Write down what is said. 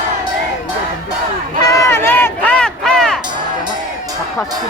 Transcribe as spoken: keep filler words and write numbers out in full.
탄핵 각하! 각하시키.